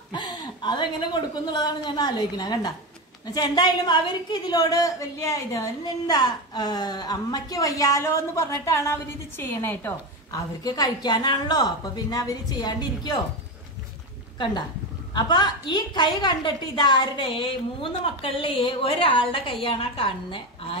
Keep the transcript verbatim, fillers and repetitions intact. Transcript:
അതെങ്ങനെ കൊടുക്കുന്നുള്ളതാണ് ഞാൻ ആലോചിക്കണത്. കണ്ട, എന്നുവെച്ചാ എന്തായാലും അവർക്ക് ഇതിലോട് വലിയ ഇത് എന്താ, അമ്മയ്ക്ക് വയ്യാലോ എന്ന് പറഞ്ഞിട്ടാണ് അവരിത് ചെയ്യണേ കേട്ടോ. അവർക്ക് കഴിക്കാനാണല്ലോ, അപ്പൊ പിന്നെ അവര് ചെയ്യാണ്ടിരിക്കോ? കണ്ട, അപ്പൊ ഈ കൈ കണ്ടിട്ട് ഇതാരുടെ, മൂന്ന് മക്കളിലെ ഒരാളുടെ കൈയാണ് ആ കാണുന്നത്.